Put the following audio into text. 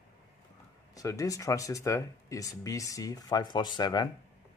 So this transistor is BC547.